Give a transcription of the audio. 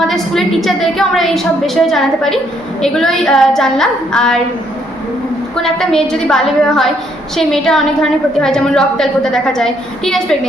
আমাদের স্কুলের টিচারদেরকেও আমরা এই সব বিষয়ে জানাতে পারি। এগুলোই জানলাম। আর কোনো একটা মেয়ের যদি বাল্যবিবাহ হয়, সেই মেয়েটার অনেক ধরনের ক্ষতি হয়, যেমন রক্তাল্পতা দেখা যায়, টিনেজ প্রেগনেন্সি।